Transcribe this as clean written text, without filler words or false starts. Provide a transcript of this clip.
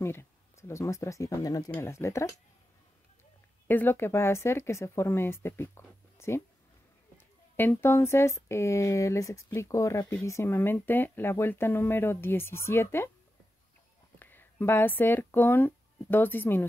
Miren, se los muestro así donde no tiene las letras. Es lo que va a hacer que se forme este pico, ¿sí? Entonces, les explico rapidísimamente. La vuelta número 17 va a ser con dos disminuciones.